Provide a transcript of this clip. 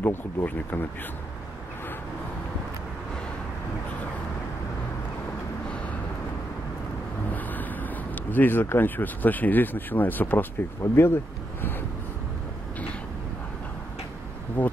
Дом художника написано. Здесь заканчивается, точнее, здесь начинается проспект Победы. Вот.